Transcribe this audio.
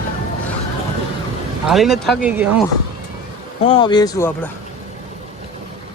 હાલીને થાકી ગયા હું. બેસું આપણે.